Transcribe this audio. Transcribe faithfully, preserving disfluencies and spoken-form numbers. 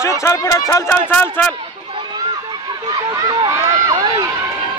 चल पुढे, चल चल चल चल.